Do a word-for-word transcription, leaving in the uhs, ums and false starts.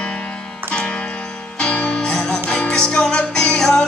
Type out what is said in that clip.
And I think it's gonna be a